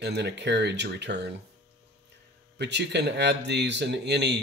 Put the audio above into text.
and then a carriage return. But you can add these in any